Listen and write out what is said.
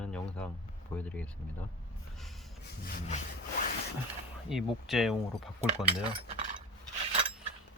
영상 보여드리겠습니다. 이 목재용으로 바꿀 건데요.